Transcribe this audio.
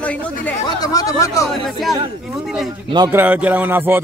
Los inútiles. Foto, foto, foto. Especial. Inútiles. No creo que quieran una foto.